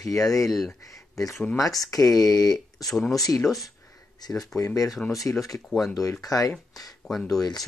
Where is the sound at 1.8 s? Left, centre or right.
Left.